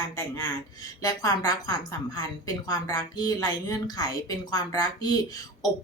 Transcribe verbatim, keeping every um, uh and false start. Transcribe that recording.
แต่งงาน และความรักความสัมพันธ์ เป็นความรักที่ไร้เงื่อนไข เป็นความรักที่อบ